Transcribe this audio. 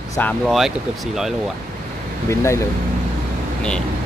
300 เกือบเกือบ400 โลอะ winch ได้เลย นี่